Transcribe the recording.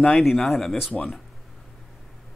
99 on this one.